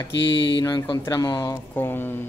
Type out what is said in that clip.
Aquí nos encontramos con